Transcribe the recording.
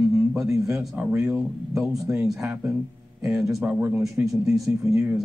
But the events are real. Those things happen. And just by working on the streets in D.C. for years,